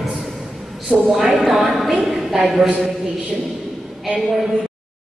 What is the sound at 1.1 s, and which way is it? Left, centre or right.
Speech, right.